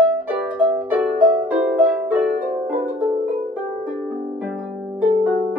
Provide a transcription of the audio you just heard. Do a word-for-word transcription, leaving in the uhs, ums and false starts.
(no speech)